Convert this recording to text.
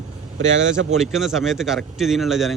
ഒരു ഏകദേശം പൊളിക്കുന്ന സമയത്ത് കറക്റ്റ് ഇതിനുള്ള ജനങ്ങൾ.